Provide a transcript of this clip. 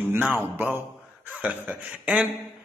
Now, bro. And.